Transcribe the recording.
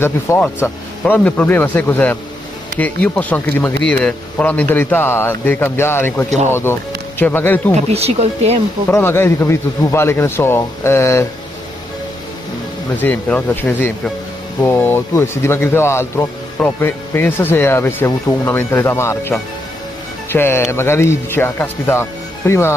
Dà più forza. Però il mio problema, sai cos'è? Che io posso anche dimagrire, però la mentalità deve cambiare in qualche modo. Cioè, magari tu. Capisci col tempo. Però magari ti capito, tu vale, che ne so, un esempio, no? Ti faccio un esempio. Tipo, tu sei dimagrito altro, però pensa se avessi avuto una mentalità marcia. Cioè, magari dici, ah, caspita, prima.